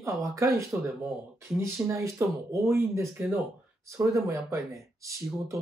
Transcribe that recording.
今若い人でも気にしない人も多いんですけど、それでもやっぱりね、仕事。